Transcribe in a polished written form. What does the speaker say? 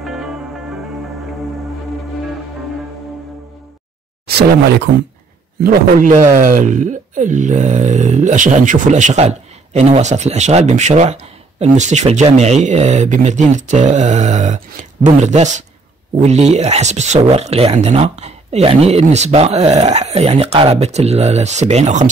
السلام عليكم. نروحوا الأشغال، نشوفوا الأشغال أين وصلت الأشغال بمشروع المستشفى الجامعي بمدينة بومرداس، واللي حسب الصور اللي عندنا يعني النسبة يعني قاربت 70 أو.